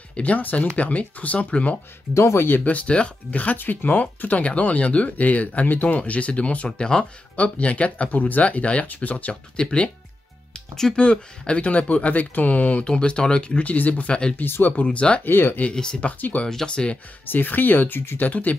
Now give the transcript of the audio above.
Eh bien, ça nous permet tout simplement d'envoyer Buster gratuitement, tout en gardant un lien 2. Et admettons, j'ai ces deux monstres sur le terrain, hop, lien 4, Apollousa, et derrière, tu peux sortir tous tes plays. Tu peux, avec ton Buster Lock, l'utiliser pour faire LP sous Apollousa, et c'est parti, quoi. Je veux dire, c'est free, tu as tous tes